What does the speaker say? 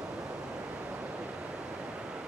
(no speech)